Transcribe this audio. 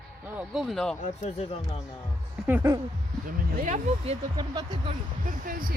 No, gówno. A przezywał na nas. Że my nie No ja mówię, do korbatego pretensje.